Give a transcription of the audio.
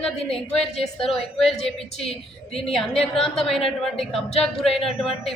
దీన్ని ఎంక్వైరీ చేస్తారో ఎంక్వైరీ చేపించి దీన్ని అన్యక్రాంతమైనటువంటి కబ్జాకు గురైనటువంటి.